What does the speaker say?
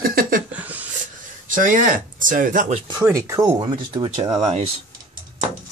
So yeah, so that was pretty cool. Let me just double check that that is.